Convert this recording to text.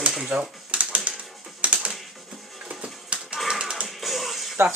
Comes out. That's